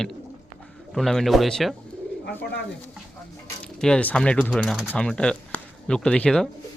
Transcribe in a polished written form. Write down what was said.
টুর্নামেন্টে উড়েছে। ঠিক আছে, সামনে একটু ধরে নাও, সামনেটা লুকটা দেখিয়ে দাও।